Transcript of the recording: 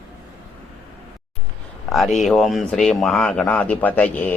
హరి ఓం శ్రీ మహాగణాధిపతయే.